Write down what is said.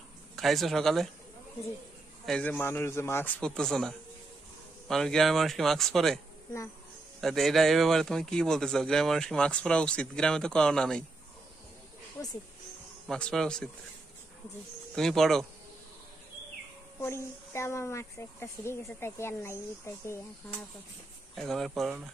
খাইছো সকালে? জি। এই যে মানুষ যে মাস্ক পরতেছে না, মানুষ গ্রামের মানুষ কি মাস্ক পরে? না। তাতে এটা এ ব্যাপারে তুমি কি বলতে চাও? গ্রামের মানুষ কি মাস্ক পরা উচিত? গ্রামে তো করোনা নেই। উচিত। মাস্ক পরা উচিত। জি। তুমি পড়ো? পড়ি, তা আমার মাস্ক একটা ছিঁড়ে গেছে, তাইতে আর নাই, তাইতে এখন আর পড়ো না।